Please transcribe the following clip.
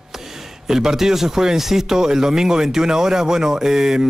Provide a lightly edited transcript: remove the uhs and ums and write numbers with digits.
El partido se juega, insisto, el domingo 21 horas. Bueno,